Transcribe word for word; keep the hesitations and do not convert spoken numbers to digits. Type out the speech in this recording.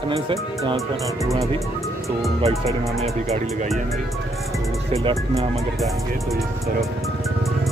Tunnel से जहाँ से हम एंटर हुए हैं अभी, तो राइट साइड में हमने अभी गाड़ी लगाई है हमारी। तो उससे लेफ्ट में हम अगर जाएंगे तो इस तरफ।